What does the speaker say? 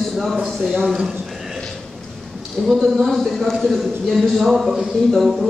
Сюда постоянно. И вот однажды как-то я бежала по каким-то вопросам.